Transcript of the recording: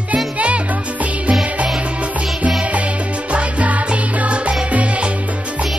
Sendero. Si me ven, voy camino de Belén. Si